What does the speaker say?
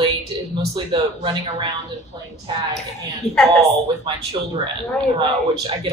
Late is mostly the running around and playing tag and ball with my children, which I get.